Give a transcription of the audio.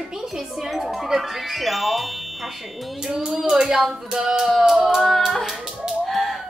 冰雪奇缘主题的直尺哦，它是这样子的。哇。